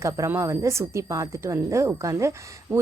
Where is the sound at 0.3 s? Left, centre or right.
Right.